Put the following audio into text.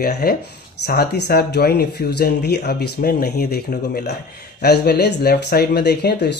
गया है। साथ ही साथ जॉइंट इफ्यूजन भी अब इसमें नहीं देखने को मिला है। As well as left side में देखें तो इस